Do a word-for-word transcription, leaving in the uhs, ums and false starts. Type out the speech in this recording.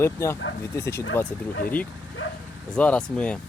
Липня дві тисячі двадцять другий рік. Зараз ми